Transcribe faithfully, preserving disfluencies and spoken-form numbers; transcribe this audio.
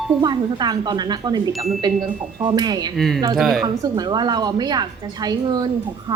ทุกบาททุกสตางค์ตอนนั้นอะตอนเด็กๆอะมันเป็นเงินของพ่อแม่ไง อืม เราจะมี ใช่ ความรู้สึกเหมือนว่าเราอะไม่อยากจะใช้เงินของเขา